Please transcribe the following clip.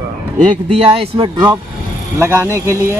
एक दिया है इसमें ड्रॉप लगाने के लिए।